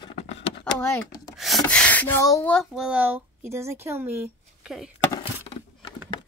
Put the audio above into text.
Oh, hey. No, Willow. He doesn't kill me. Okay.